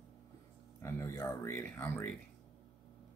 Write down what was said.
I know y'all ready. I'm ready.